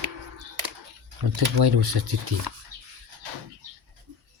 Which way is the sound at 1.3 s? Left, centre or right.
Right.